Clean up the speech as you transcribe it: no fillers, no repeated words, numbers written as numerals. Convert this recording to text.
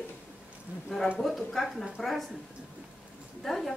На работу как на праздник. Да, я.